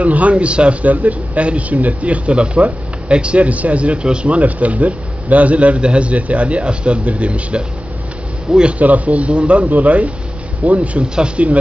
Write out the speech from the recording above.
Hangisi efteldir? Ehl-i sünnette ihtilaf var. Ekserisi Hazreti Osman efteldir. Bazıları da Hazreti Ali efteldir demişler. Bu ihtilaf olduğundan dolayı onun için tafdil.